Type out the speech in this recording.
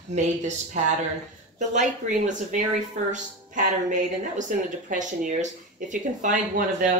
Made this pattern. The light green was the very first pattern made, and that was in the Depression years. If you can find one of those.